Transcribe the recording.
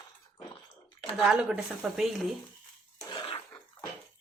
ಅದು ಆಲೂಗಡ್ಡೆ ಸ್ವಲ್ಪ ಬೇಯಲಿ.